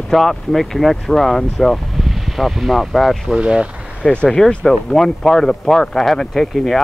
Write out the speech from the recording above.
Top to make your next run. So top of Mount Bachelor there. Okay, so here's the one part of the park I haven't taken you